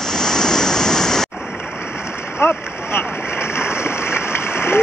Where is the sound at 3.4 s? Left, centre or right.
Left.